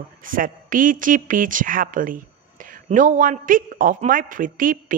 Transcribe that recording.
Said Peachy Peach happily. "No one picked off my pretty pink.